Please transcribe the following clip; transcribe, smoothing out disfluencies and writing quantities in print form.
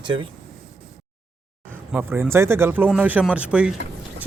మా ఫ్రెండ్స్ అయితే గల్ఫ్లో ఉన్న విషయం మర్చిపోయి.